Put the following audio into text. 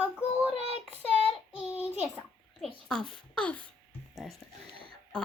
Ogórek, ser i dwie są. Wiecie. Af, af. To jest.